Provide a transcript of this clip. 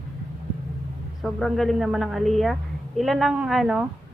Sobrang galing naman ng Aliyah. Ilan ang ano?